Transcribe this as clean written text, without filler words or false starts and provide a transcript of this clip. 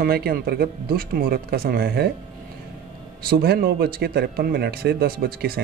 समय के अंतर्गत दुष्ट मुहूर्त का समय है सुबह 9:53 से 10:37।